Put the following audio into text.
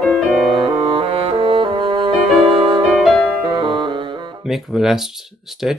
Make the last stitch.